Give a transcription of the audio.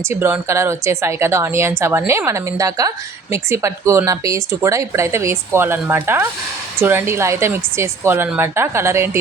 Brown colour వచ్చేసాయి కదా onions అవన్నీ. మనం ఇందాక మిక్సీ పట్టుకున్న పేస్ట్ కూడా ఇప్పుడైతే వేసుకోవాలన్నమాట. చూడండి, ఇలా అయితే మిక్స్ చేసుకోవాలన్నమాట. కలర్ ఏంటి?